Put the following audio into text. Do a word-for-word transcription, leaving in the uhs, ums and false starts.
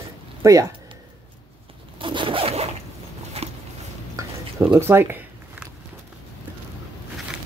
But yeah. So it looks like.